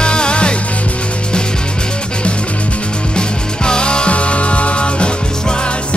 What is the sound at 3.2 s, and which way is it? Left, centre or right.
Music, left.